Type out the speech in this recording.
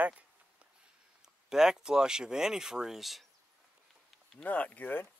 Back flush of antifreeze. Not good.